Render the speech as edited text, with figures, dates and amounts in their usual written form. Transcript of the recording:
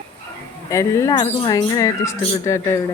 എല്ലാവർക്കും ഭയങ്കരമായിട്ട് ഇഷ്ടപ്പെട്ടു കേട്ടോ ഇവിടെ.